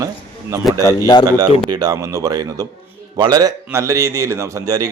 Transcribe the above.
നമ്മുടെ ഈ കല്ലാർകുട്ടി ഡാം എന്ന് പറയുന്നതും വളരെ നല്ല രീതിയിൽ സഞ്ചാരികൾ.